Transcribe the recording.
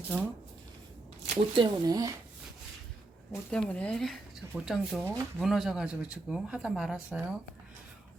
그래서 옷 때문에 저 옷장도 무너져 가지고 지금 하다 말았어요.